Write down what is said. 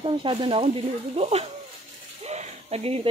Masyado na akong dinudugo. Naghihintay.